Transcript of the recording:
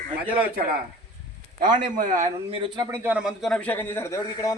మధ్యలో వచ్చాడా? ఏమండి, ఆయన మీరు వచ్చినప్పటి నుంచి ఏమైనా మందుతో అభిషేకం చేశారు దేవుడికి ఇక్కడ?